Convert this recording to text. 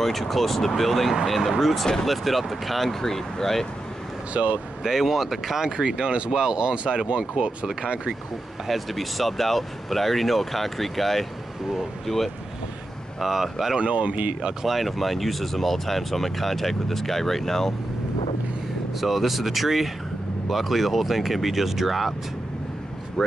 Going too close to the building, and the roots have lifted up the concrete, right? So they want the concrete done as well, all inside of one quote. So the concrete has to be subbed out, but I already know a concrete guy who will do it. I don't know him. A client of mine uses him all the time, so I'm in contact with this guy right now. So this is the tree. Luckily, the whole thing can be just dropped.